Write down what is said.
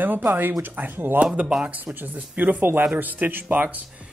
Memo Paris, which I love the box, which is this beautiful leather stitched box.